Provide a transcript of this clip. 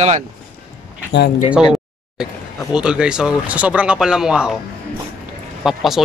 Naman. Yan, ganyan. So, naputol guys. So sobrang kapal na mukha ko. Papaso.